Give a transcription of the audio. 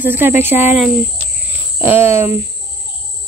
Subscribe, share and.